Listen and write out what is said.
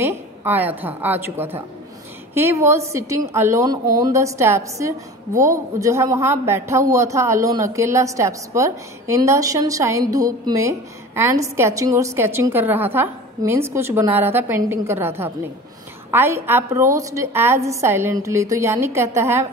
आया था, आ चुका था। He was sitting alone on the steps, वो जो है वहाँ बैठा हुआ था, अलोन अकेला, स्टेप्स पर, in the sunshine धूप में, एंड स्केचिंग और स्केचिंग कर रहा था, मीन्स कुछ बना रहा था, पेंटिंग कर रहा था अपनी। I approached as silently, तो यानी कहता है।